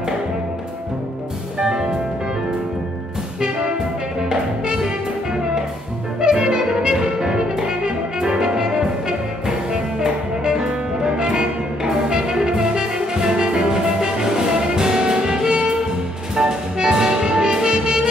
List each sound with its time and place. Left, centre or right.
1.6 s music: centre
3.3 s music: centre
6.2 s brass instrument: centre
9.7 s music: centre